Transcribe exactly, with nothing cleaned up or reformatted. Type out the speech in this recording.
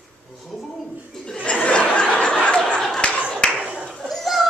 Gewoon.